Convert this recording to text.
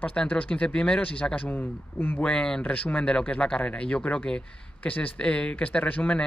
Para estar entre los 15 primeros y sacas un buen resumen de lo que es la carrera. Y yo creo que este resumen.